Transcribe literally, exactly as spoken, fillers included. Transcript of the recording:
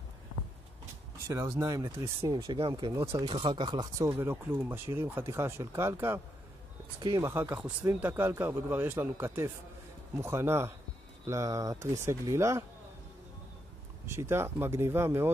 של האוזניים לתריסים, שגם כן לא צריך אחר כך לחצוב ולא כלום, משאירים חתיכה של קלקר, יוצקים, אחר כך אוספים את הקלקר וכבר יש לנו כתף מוכנה לתריסי גלילה. שיטה מגניבה מאוד.